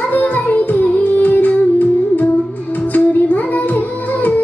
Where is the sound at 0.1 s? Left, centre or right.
Left.